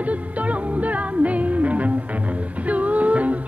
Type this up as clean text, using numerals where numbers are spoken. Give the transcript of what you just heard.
Tout au long de l'année. Tout.